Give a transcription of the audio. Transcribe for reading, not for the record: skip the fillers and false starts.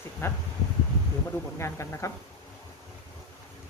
10 นัด เดี๋ยวมาดูผลงานกันนะครับ